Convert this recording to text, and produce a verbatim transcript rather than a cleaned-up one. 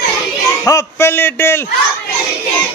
Hop a little.